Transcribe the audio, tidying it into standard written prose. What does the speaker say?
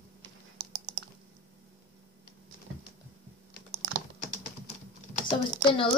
So it's been a